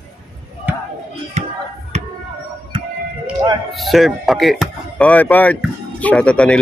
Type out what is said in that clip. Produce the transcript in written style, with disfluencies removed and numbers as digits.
Serve, aki. Oy, part. Shout out.